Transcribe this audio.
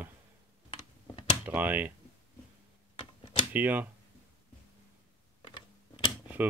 3, 4, 5.